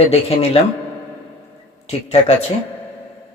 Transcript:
দেখে নিলাম, ঠিকঠাক আছে।